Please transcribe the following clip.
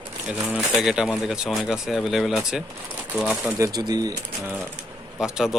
এ ধরনের প্যাকেট আমাদের কাছে অনেক আছে, অ্যাভেলেবেল আছে। তো আপনাদের যদি 5টা।